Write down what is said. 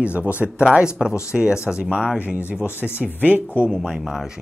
Você traz para você essas imagens e você se vê como uma imagem.